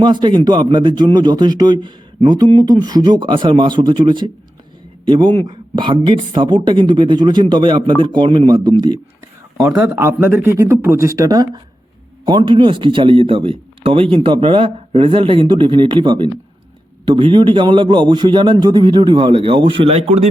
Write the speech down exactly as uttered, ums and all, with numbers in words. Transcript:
মাসটা কিন্তু আপনাদের জন্য যথেষ্টই নতুন নতুন সুযোগ আসার মাস হতে চলেছে এবং ভাগ্যের সাপোর্টটা কিন্তু পেতে চলেছেন, তবে আপনাদের কর্মের মাধ্যম দিয়ে। অর্থাৎ আপনাদেরকে কিন্তু প্রচেষ্টাটা কন্টিনিউয়াসলি চালিয়ে যেতে হবে, তবেই কিন্তু আপনারা রেজাল্টটা কিন্তু ডেফিনেটলি পাবেন। তো ভিডিওটি কেমন লাগলো অবশ্যই জানান। যদি ভিডিওটি ভালো লাগে অবশ্যই লাইক করে দিন।